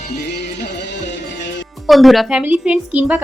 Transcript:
বন্ধুরা, family friends কিংবা